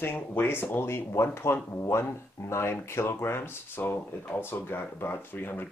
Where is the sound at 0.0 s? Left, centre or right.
Left.